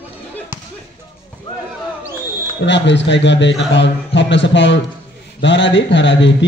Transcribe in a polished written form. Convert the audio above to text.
राम्रो स्पाइक गर्दै नम्बर थप्न सफल धरादी। धरादी।